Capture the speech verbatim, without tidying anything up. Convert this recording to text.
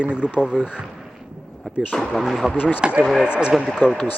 Grupowych. Na pierwszym planie Michał Bieżuński, Zgorzelec, a z głębi kortu.